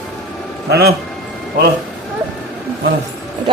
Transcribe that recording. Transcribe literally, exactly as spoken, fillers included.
নানু বলো। বলো।